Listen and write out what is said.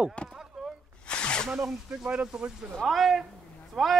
Immer noch ein Stück weiter zurück, bitte. 3, 2.